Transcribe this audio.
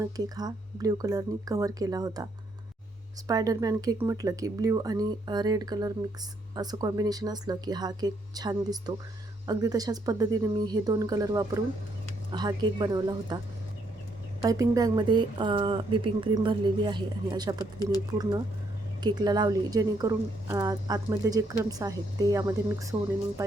Cake हा blue कलरनी cover केला होता. स्पायडरमॅन केक म्हटलं की ब्ल्यू आणि red colour mix असं कॉम्बिनेशन असलं की हा केक छान दिसतो. अगदी तशाच पद्धतीने मी हे दोन कलर वापरून हा केक बनवला होता. पायपिंग बॅगमध्ये व्हिपिंग क्रीम भरलेली आहे आणि अशा पद्धतीने पूर्ण केकला लावली, जेणेकरून आतमधले जे क्रम्स आहेत ते यामध्ये मिक्स होऊ नये म्हणून.